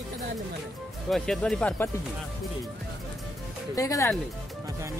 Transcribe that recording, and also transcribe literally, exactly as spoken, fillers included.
તો શેતવાલી પાર પતી ગઈ. એક જ આલી.